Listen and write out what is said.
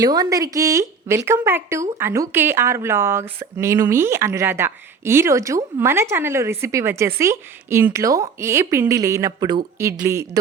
Hello అందరికీ, welcome back to Anu KR vlogs. నేను మీ అనురాధ. ఈరోజు మన ఛానల్లో రెసిపీ వచ్చేసి ఇంట్లో ఏ పిండి లేనప్పుడు ఇడ్లీ,